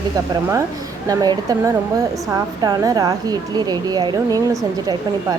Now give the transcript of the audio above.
அதுக்கப்புறமா நம்ம எடுத்தோம்னா ரொம்ப சாஃப்டான ராகி இட்லி ரெடி ஆகிடும். நீங்களும் செஞ்சு ட்ரை பண்ணி பாருங்கள்.